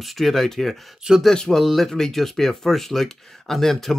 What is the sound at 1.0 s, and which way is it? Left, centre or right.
Speech, centre.